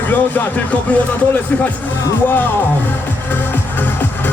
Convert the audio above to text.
Wygląda, tylko było na dole słychać wow!